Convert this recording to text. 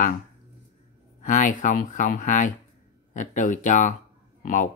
Bằng 2002 trừ cho 1.